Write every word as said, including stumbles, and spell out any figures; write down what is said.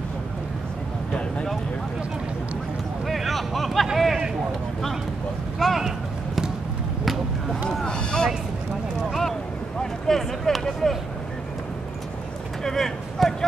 Yeah, imagine.